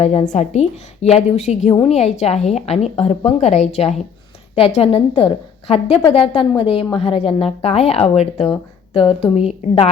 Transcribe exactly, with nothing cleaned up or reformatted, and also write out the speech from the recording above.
महाराजांसाठी या दिवशी घेऊन यायचे आहे आणि अर्पण करायचे आहे. त्याच्यानंतर खाद्यपदार्थांमध्ये महाराजांना काय आवडतं, तर तुम्ही डाळ.